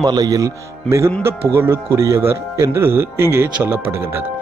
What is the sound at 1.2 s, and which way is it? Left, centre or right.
A man's voice, right.